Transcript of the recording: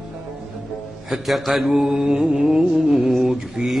حتى قالوا جفيت.